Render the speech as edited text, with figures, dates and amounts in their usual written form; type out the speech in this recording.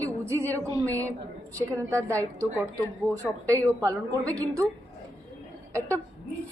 উজি যেরকম মেয়ে, সেখানে তার দায়িত্ব কর্তব্য সবটাই ও পালন করবে, কিন্তু একটা।